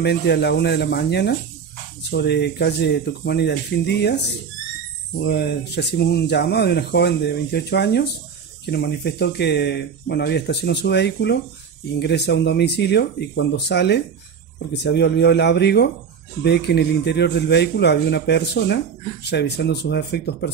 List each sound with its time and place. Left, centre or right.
0.0 s speech: left